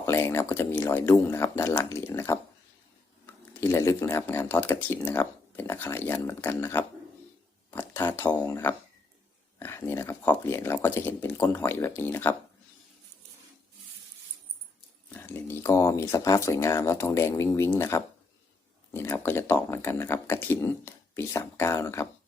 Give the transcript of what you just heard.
แรงนะครับ ก็จะมีรอยดุ้งนะครับ ด้านหลังเหรียญนะครับ ที่ระลึกนะครับ งานทอดกฐินนะครับ เป็นอักขระยันต์เหมือนกันนะครับ วัดท่าทองนะครับ นี่นะครับ ขอบเหรียญเราก็จะเห็นเป็นก้นหอยแบบนี้นะครับ เหรียญนี้ก็มีสภาพสวยงามแล้วทองแดงวิ้งวิ้งนะครับ นี่นะครับก็จะตอกเหมือนกันนะครับกฐินปี 39นะครับ